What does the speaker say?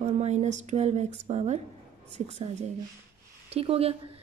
और minus 12x power 6 आ जाएगा। ठीक हो गया।